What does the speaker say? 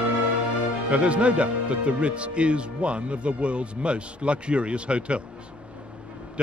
Now, there's no doubt that the Ritz is one of the world's most luxurious hotels.